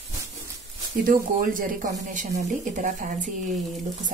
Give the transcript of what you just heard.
ಇದು ಗೋಲ್ಡ್ ಜರಿ ಕಾಂಬಿನೇಷನ್ ಅಲ್ಲಿ ಈ ತರ ಫ್ಯಾನ್ಸಿ ಲುಕ್.